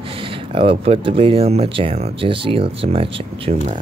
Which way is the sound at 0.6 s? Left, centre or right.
Right.